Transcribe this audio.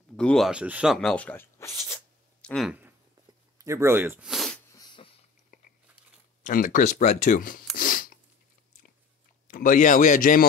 Goulash is something else, guys. It really is. And the crisp bread, too. But yeah, we had JMO